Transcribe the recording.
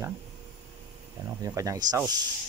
Yan, yung kanyang exhaust.